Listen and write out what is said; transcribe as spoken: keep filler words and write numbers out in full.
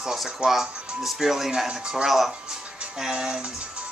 Flos Aqua, the spirulina, and the chlorella. And